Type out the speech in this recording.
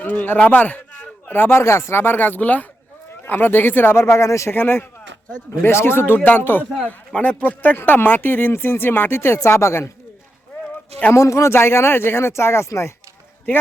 Rubber গাছগুলো আমরা দেখেছি রাবার বাগানে, সেখানে বেশ কিছু দুর্দান্ত, মানে প্রত্যেকটা মাটির ইঞ্চি ইঞ্চি মাটিতে চা বাগান, এমন কোনো জায়গা নাই যেখানে চা গাছ নাই। ঠিক।